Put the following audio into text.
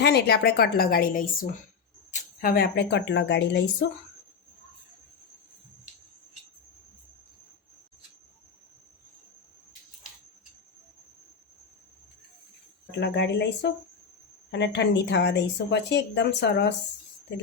થાય ને એટલે આપણે કટ લગાડી લઈશું. હવે આપણે કટ લગાડી લઈશું. કટ લગાડી લઈશું અને ઠંડી થવા દઈશું. પછી એકદમ સરસ.